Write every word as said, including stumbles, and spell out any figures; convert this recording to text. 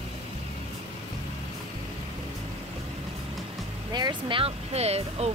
There's Mount Hood over.